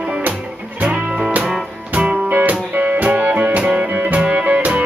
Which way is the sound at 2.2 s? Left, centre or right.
Right.